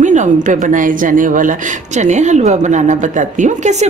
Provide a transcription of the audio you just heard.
नवमी पे बनाए जाने वाला चने हलवा बनाना बताती हूँ कैसे।